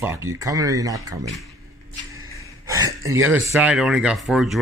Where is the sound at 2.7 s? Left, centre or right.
Centre.